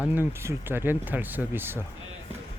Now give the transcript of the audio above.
만능기술자 렌탈 서비스.